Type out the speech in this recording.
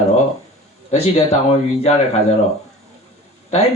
တော့ လက်ရှိတဲ့တာဝန်ယူကြတဲ့ခါကျတော့ တိုင်း